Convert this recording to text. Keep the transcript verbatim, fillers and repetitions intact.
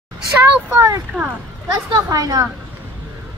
Schau, Volker, da ist noch einer.